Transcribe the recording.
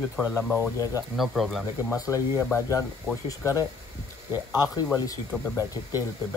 थोड़ा लंबा हो जाएगा। No problem. लेकिन मसला ये है भाईजान, कोशिश करें कि आखिरी वाली सीटों पे बैठे, टेल पे।